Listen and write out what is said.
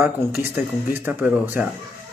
Conquista y conquista, pero o sea,